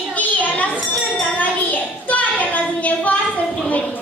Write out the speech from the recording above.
Vie la Sfânta Marie, toate la dumneavoastră în primărie.